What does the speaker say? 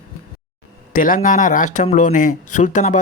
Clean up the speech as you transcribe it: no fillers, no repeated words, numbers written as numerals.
తెలంగాణ రాష్ట్రంలోనే సుల్తానాబాద్.